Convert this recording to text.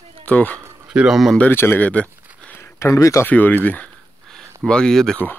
तो फिर हम अंदर ही चले गए थे, ठंड भी काफ़ी हो रही थी। बाकी ये देखो।